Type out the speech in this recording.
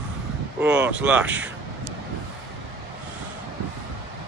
Oh, it's lush.